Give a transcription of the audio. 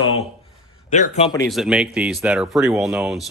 So there are companies that make these that are pretty well known.